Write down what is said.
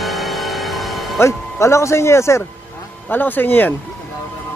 Ay, kala ko sa inyo yan, sir. Kala ko sa inyo yan.